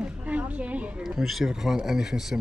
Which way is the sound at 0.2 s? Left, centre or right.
Right.